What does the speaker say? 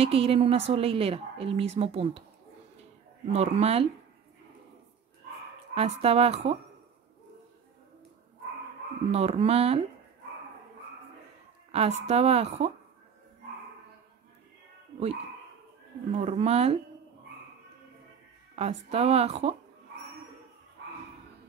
Que ir en una sola hilera, el mismo punto. Normal hasta abajo, normal hasta abajo, uy, normal hasta abajo.